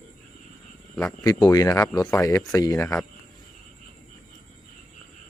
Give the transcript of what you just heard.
รักพี่ปุยนะครับ รถไฟ FC นะครับ